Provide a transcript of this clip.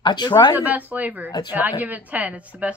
I tried. This is the best flavor. I give it 10. It's the best.